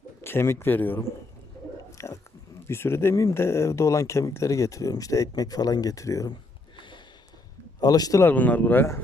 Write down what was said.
Kemik veriyorum. Yani bir sürü demeyeyim de evde olan kemikleri getiriyorum. İşte ekmek falan getiriyorum. Alıştılar bunlar buraya.